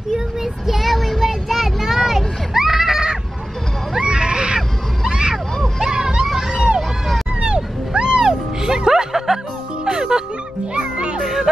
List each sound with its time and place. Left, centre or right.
0.1 s child singing: centre
4.0 s screaming: right
5.8 s hubbub: right
6.2 s a sound: centre
7.3 s a sound: right
8.2 s music: centre
10.7 s music: right
11.1 s music: centre